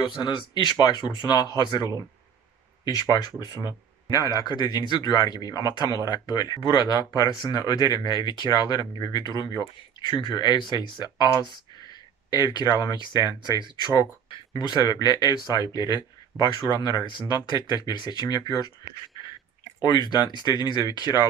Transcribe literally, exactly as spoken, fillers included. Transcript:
Diyorsanız iş başvurusuna hazır olun. İş başvurusu mu? Ne alaka dediğinizi duyar gibiyim ama tam olarak böyle. Burada parasını öderim ve evi kiralarım gibi bir durum yok. Çünkü ev sayısı az, ev kiralamak isteyen sayısı çok. Bu sebeple ev sahipleri başvuranlar arasından tek tek bir seçim yapıyor. O yüzden istediğiniz evi kiralayın.